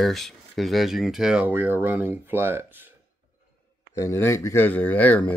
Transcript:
Because as you can tell, we are running flats. And it ain't because there's air missing.